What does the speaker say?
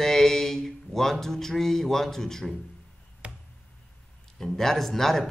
Say 1 2 3 1 2 3, and that is not a